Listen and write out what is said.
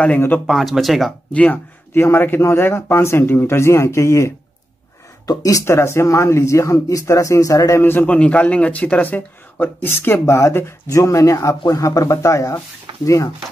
निकालेंगे तो 5 बचेगा। जी हाँ, तो ये हमारा कितना हो जाएगा 5 सेंटीमीटर। जी हाँ, क्या ये तो इस तरह से मान लीजिए हम इस तरह से इन सारे डायमेंशन को निकाल लेंगे अच्छी तरह से। और इसके बाद जो मैंने आपको यहाँ पर बताया, जी हाँ,